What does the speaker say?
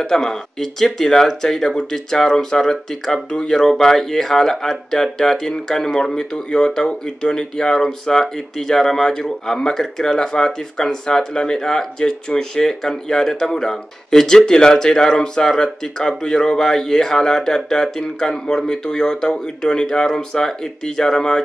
Yaadatama. Ijipti ilaalcha hidha guddicha haaromsaa irratti qabdu yeroo baay'ee haala adda addaatiin kan mormitu yoo ta'u, iddoon hidhi haaromsaa itti ijaaramaa jiru amma kirkira lafaatiif kan saaxilamedha jechuun ishee kan yaadatamudha. Ijipti ilaalcha hidha haaromsaa irratti qabdu yeroo baay'ee haala adda addaatiin kan mormitu yoo ta'u, iddoon hidha haaromsaa itti ijaaramaa.